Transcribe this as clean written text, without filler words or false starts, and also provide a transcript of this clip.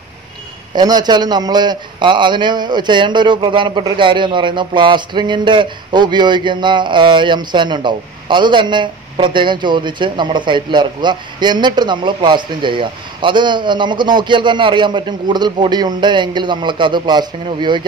എന്ന് വെച്ചാൽ നമ്മൾ അതിന് ചെയ്യേണ്ട ഒരു പ്രധാനപ്പെട്ട ഒരു കാര്യം എന്ന് പറയുന്നത് പ്ലാസ്റ്ററിങ്ങിന്റെ ഉപയോഗിക്കുന്ന എംസാൻ ഉണ്ടാവും. അത് തന്നെ പ്രത്യേകം ചോദിച്ച് നമ്മുടെ സൈറ്റിൽ ഇറക്കുക. എന്നിട്ട് നമ്മൾ പ്ലാസ്റ്ററിങ് ചെയ്യുക. അത് നമുക്ക് നോക്കിയാൽ തന്നെ അറിയാൻ പറ്റും, കൂടുതൽ പൊടിയുണ്ട് എങ്കിൽ നമ്മൾക്കത് പ്ലാസ്റ്ററിങ്ങിന് ഉപയോഗിക്കാൻ.